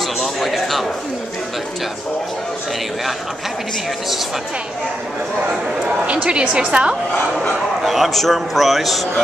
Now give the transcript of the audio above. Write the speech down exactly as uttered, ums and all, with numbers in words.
A long way to come, but uh, anyway, I, I'm happy to be here. This is fun. Okay. Introduce yourself. I'm Sherm Price.